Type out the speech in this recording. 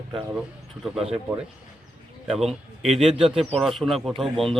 একটা আরও ছোটো ক্লাসে পড়ে এবং এদের যাতে পড়াশোনা কোথাও বন্ধ।